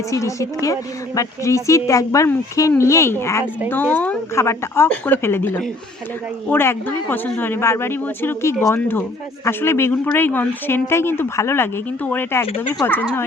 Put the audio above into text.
ঋষিতকে, but Rishit একবার মুখে নিয়েই একদম খাবারটা অফ করে ফেলে দিল। ওর একদমই পছন্দ হয়নি, বারবারই বলছিল কি গন্ধ। আসলে বেগুন পোড়ার এই গন্ধ সেন্টটাই কিন্তু ভালো লাগে, কিন্তু ওর এটা একদমই পছন্দ হয়।